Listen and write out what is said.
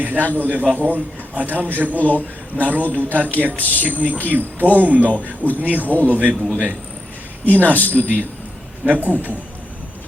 Глянули вагон, а там вже було народу так, як сірників, повно, одні голови були. І нас туди, на купу.